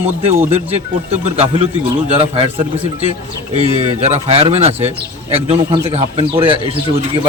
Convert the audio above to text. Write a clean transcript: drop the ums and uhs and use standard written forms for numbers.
মধ্যে ওদের যে কর্তব্যের গাফিলতিগুলো, যারা ফায়ার সার্ভিসের যে এই যারা ফায়ারম্যান আছে, একজন ওখান থেকে হাফ প্যান্ট পরে এসেছে ওদিকে।